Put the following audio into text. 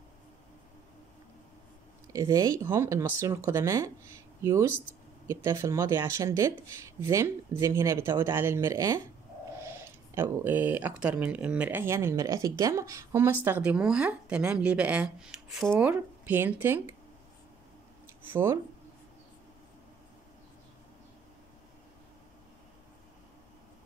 They هم المصريين القدماء، used جبتها في الماضي عشان did، them، them هنا بتعود على المرآة أو أكتر من مرآة، يعني المرآة الجمع، هم استخدموها، تمام. ليه بقى؟ For painting، for.